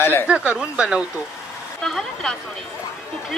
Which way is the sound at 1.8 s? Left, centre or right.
Centre.